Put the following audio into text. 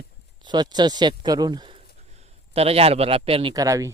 स्वच्छ शेत करून तरच हरभरा पेरणी करावी.